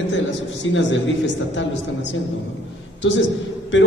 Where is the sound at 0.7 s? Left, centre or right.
Left.